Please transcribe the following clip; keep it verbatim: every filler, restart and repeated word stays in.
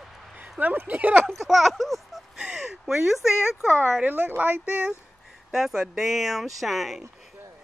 Let me get up close. When you see a car that look like this, that's a damn shame.